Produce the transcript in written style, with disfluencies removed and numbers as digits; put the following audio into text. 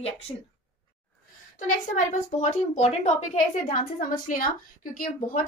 Reaction. तो next हमारे पास बहुत ही इंपॉर्टेंट टॉपिक है, इसे ध्यान से समझ लेना क्योंकि ये बहुत